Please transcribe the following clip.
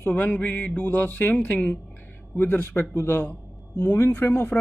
So when we do the same thing with respect to the moving frame of